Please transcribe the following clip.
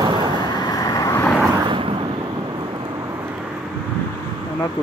Ona.